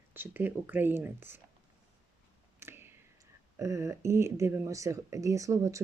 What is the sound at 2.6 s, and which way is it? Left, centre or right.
Speech, centre.